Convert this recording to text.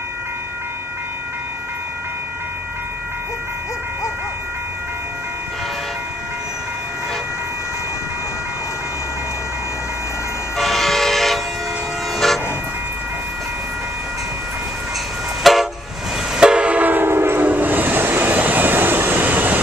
(no speech)